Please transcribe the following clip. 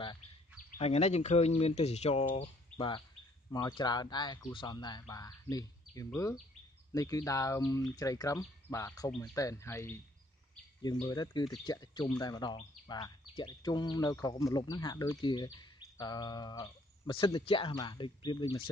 បាទហើយថ្ងៃនេះយើងឃើញមានទេសចរបាទមកច្រើនដែរគួរសមដែរបាទនេះយើងមើលនេះគឺដើមជ្រៃក្រឹមបាទធំមែនទែនហើយយើងមើលទៅគឺត្រជាក់ត្រជុំតែម្ដងបាទត្រជាក់ត្រជុំនៅក្រោមម្លប់ហ្នឹងហាក់ដូចជាម៉ាស៊ីនត្រជាក់បាទដូចប្រៀបដូចម៉ាស៊ីន។